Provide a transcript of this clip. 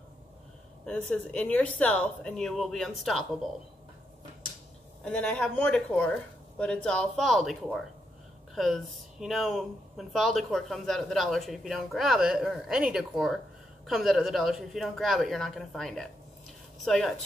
And it says, in yourself and you will be unstoppable. And then I have more decor, but it's all fall decor. Because, you know, when fall decor comes out at the Dollar Tree, if you don't grab it, or any decor comes out at the Dollar Tree, if you don't grab it, you're not going to find it. So I got